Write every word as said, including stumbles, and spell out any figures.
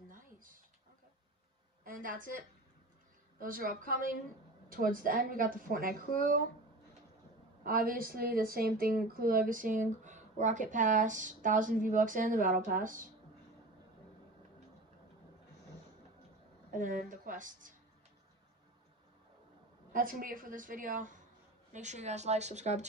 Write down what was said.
Nice. Okay. And that's it. Those are upcoming. Towards the end, we got the Fortnite Crew. Obviously, the same thing, Crew Legacy, Rocket Pass, thousand V-Bucks, and the Battle Pass. And then the quest. That's gonna be it for this video. Make sure you guys like, subscribe.